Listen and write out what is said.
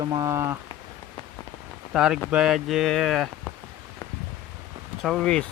તારીખ ભાઈ આજે 26.